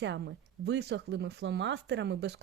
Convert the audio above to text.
Висохлими фломастерами без.